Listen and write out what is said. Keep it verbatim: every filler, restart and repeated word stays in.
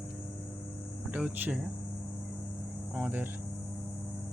এটা হচ্ছে আমাদের।